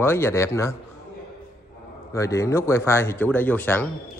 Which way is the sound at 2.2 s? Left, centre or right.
Centre.